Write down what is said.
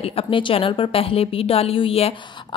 अपने चैनल पर पहले भी डाली हुई है।